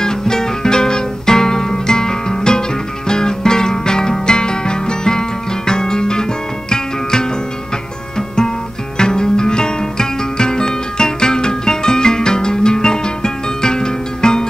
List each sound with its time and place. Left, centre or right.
0.0 s music: left
8.9 s music: left